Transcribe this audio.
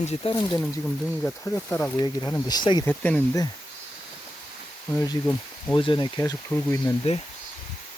이제 다른 데는 지금 능이가 터졌다라고 얘기를 하는데 시작이 됐다는데 오늘 지금 오전에 계속 돌고 있는데.